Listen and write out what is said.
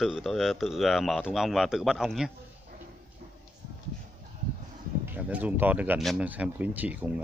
Tự mở thùng ong và tự bắt ong nhé. Em sẽ zoom to lên gần em xem quý anh chị cùng.